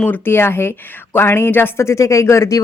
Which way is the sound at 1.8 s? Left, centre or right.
Left.